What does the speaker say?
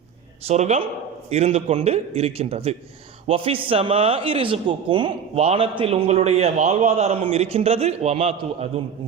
சொர்க்கம் இருந்து கொண்டு இருக்கின்றது. வஃபிஸ் ஸமாஇ ரிஸ்குக்கும், வானத்தில் உங்களுடைய வாழ்வாதாரமும் இருக்கின்றது. வமா துஅதுன்,